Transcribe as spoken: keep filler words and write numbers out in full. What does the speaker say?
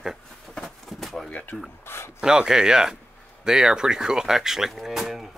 That's why we got two of them. Okay, yeah. They are pretty cool, actually. And